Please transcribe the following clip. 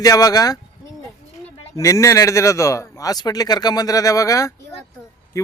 ಯಾವಾಗ? ನಿನ್ನೆ ನಡೆದಿರೋದು. ಹಾಸ್ಪಿಟ್ಲಿಗೆ ಕರ್ಕೊಂಬಂದಿರೋದು ಯಾವಾಗ? ಇವತ್ತು.